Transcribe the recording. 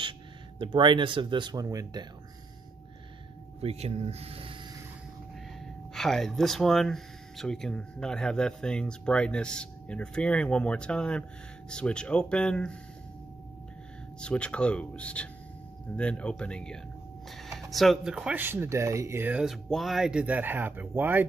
The brightness of this one went down. We can hide this one so we can not have that thing's brightness interfering. One more time. Switch open, switch closed, and then open again. So the question today is, why did that happen? Why